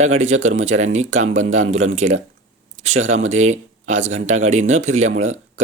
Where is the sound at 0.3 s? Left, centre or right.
Right.